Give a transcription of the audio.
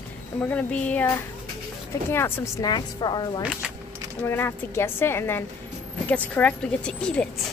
And we're gonna be picking out some snacks for our lunch. And we're gonna have to guess it, and then if it gets correct, we get to eat it.